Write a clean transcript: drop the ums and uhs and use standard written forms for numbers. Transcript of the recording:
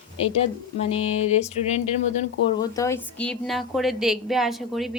এটা মানে রেস্টুরেন্টের মতন করবো, তো স্কিপ না করে দেখবে আশা করি।